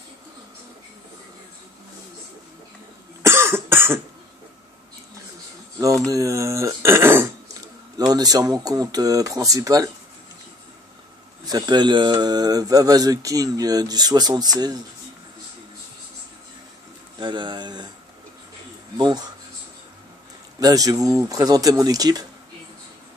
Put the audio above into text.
Là on est sur mon compte principal. Il s'appelle Vava the King du 76. Là, là. Bon. Là je vais vous présenter mon équipe.